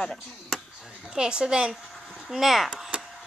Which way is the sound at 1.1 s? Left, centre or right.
Centre.